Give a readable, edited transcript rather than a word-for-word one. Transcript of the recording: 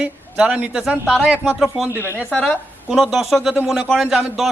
যারা নিতে চান তারাই একমাত্র ফোন দিবেন। এছাড়া কোনো দর্শক যদি মনে করেন যে আমি 10